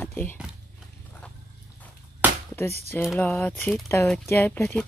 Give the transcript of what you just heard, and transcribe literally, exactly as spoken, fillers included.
Chị tôi sẽ lo chỉ tờ chơi thi.